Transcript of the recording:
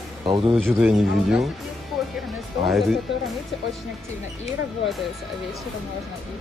А вот это что-то я не видел. У нас тут есть покерный стол, за которым, видите, очень активно и работается, а вечером можно и